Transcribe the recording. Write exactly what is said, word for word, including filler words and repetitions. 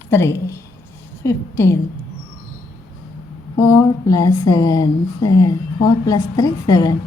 three fifteen four plus seven seven four plus three seven.